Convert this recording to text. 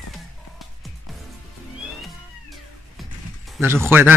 那是坏蛋。